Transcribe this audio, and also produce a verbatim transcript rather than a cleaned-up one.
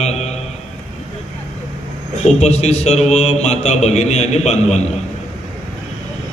उपस्थित सर्व माता भगिनी आणि बांधवांना.